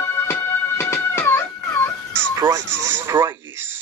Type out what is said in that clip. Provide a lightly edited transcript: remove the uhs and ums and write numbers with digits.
Price.